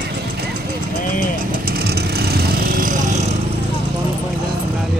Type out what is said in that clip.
पाउनु पाइँदैन। नानी।